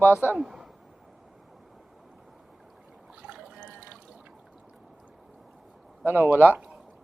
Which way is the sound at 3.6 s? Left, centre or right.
Right.